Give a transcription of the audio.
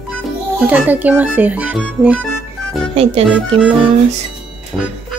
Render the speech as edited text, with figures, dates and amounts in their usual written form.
いただきますよ、じゃあね。はい、いただきます。